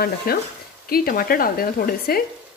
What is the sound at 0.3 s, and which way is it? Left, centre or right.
Speech, left.